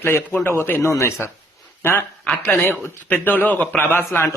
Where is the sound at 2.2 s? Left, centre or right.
Left.